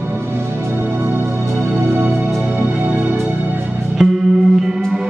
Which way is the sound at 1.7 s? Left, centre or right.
Right.